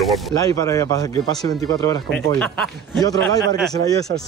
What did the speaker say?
Like para que pase 24 horas con Pollo. Y otro like para que se la lleve.